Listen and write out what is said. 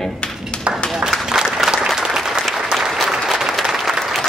Yeah.